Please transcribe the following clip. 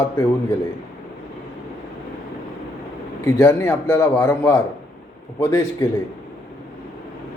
महात्मे होऊन गेले की ज्यांनी आपल्याला वारंवार उपदेश केले.